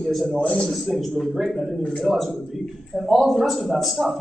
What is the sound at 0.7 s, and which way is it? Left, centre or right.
Speech, centre.